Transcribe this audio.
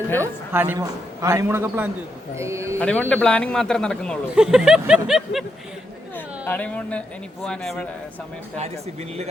ഹണിമൂണൊക്കെ plan ചെയ്തു. ഹണിമൂണിന്റെ planning മാത്രമേ നടക്കുന്നുള്ളൂ. ഹണിമൂണിന് ഇനി പോകാൻ എവിടെ സമയം? സിബിനിൽ.